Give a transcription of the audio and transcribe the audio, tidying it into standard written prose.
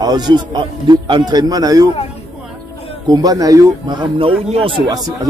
Entraînement na yo, komba na yo, makambo na yo nyonso.